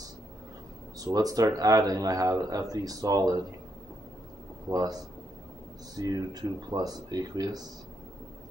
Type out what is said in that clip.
So let's start adding. I have Fe solid plus Cu2 plus aqueous.